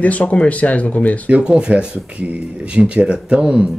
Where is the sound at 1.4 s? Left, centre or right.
Centre.